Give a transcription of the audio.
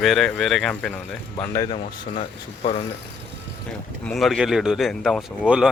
వేరే వేరే కంపెనీ ఉంది. బండి అయితే మస్తున్నది, సూపర్ ఉంది. ముంగడికి వెళ్ళి ఇడు ఎంత మస్తు ఓలో.